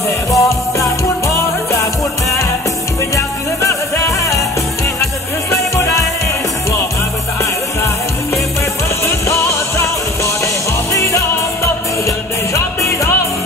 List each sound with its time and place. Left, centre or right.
0.3 s music: left
3.2 s music: left
5.5 s music: left
9.0 s music: left